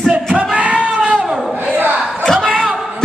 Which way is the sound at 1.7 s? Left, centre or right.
Right.